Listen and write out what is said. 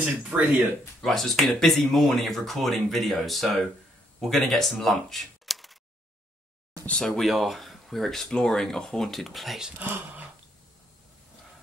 This is brilliant. Right, so it's been a busy morning of recording videos, so we're going to get some lunch. So we're exploring a haunted place.